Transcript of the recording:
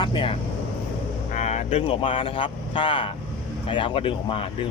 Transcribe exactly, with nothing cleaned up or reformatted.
เนี่ย อ่าดึงออกมานะครับ ถ้าพยายามก็ดึงออกมาดึง